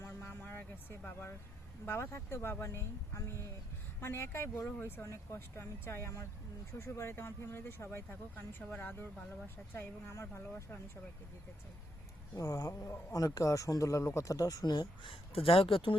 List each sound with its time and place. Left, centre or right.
0.0 s music: left
1.8 s speech: left
12.3 s speech: left
15.6 s speech: left